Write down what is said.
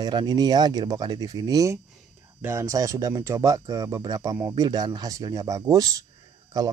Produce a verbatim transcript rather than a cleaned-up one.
Cairan ini ya, gearbox aditif ini. Dan saya sudah mencoba ke beberapa mobil dan hasilnya bagus. Kalau